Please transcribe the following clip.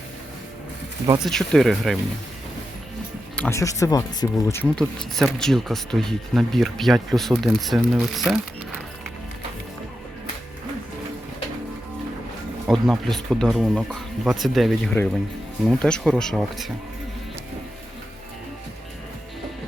24 гривні. А що ж це в акції було? Чому тут ця бджілка стоїть? Набір 5 плюс 1 це не оце? Одна плюс подарунок. 29 гривень. Ну, теж хороша акція.